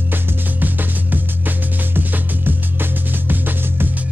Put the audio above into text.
(no speech)